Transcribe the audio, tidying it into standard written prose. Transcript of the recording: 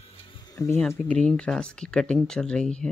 अभी यहाँ पे ग्रीन ग्रास की कटिंग चल रही है।